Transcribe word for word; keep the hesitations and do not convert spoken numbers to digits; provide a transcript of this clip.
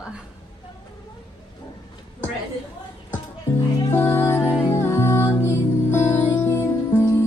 Red. Parang ay hindi.